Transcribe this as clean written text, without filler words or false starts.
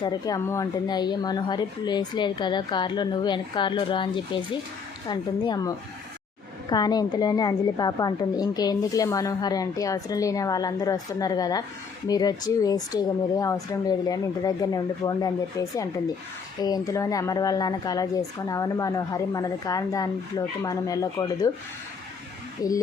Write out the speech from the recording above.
సరికి అమ్ము అంటుంది, అయ్యో మనోహరి ప్లేస్ లేదు కదా కార్లో, నువ్వు వెనక కార్లో రా అని చెప్పేసి అంటుంది అమ్ము. కానీ ఇంతలోనే అంజలి పాప అంటుంది, ఇంకెందుకులే మనోహరి అంటే అవసరం లేని వాళ్ళందరూ వస్తున్నారు కదా, మీరు వచ్చి వేస్ట్, ఇక మీరేం అవసరం లేదులే అని ఇంటి దగ్గరనే ఉండిపోండి అని చెప్పేసి అంటుంది. ఇక ఇంతలోనే అమర్ వాళ్ళ నాన్న కలవ చేసుకొని, అవును మనోహరి మనది కాని దాంట్లోకి మనం వెళ్ళకూడదు, ఇల్లు.